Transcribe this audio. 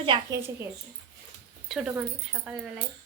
যা খেয়েছে খেয়েছে, ছোটো মানুষ সকালবেলায়।